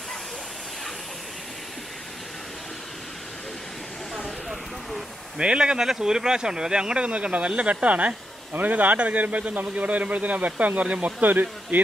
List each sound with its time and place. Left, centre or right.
5.4 s speech: centre; by 11.8 s right